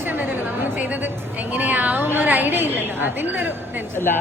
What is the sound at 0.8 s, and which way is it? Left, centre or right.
A woman's voice, right.